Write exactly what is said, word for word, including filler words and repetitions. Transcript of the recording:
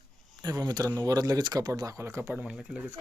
हे बघ मित्रांनो, वरद लगेच कपाट दाखवलं. कपाट म्हणलं की लगेच.